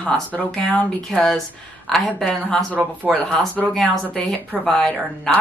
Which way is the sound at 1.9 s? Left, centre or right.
Centre.